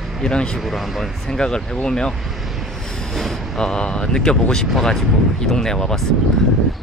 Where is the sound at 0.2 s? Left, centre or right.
Centre.